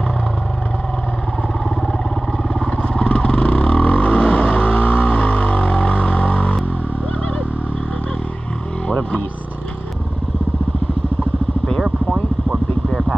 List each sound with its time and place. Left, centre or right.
2.6 s vehicle: left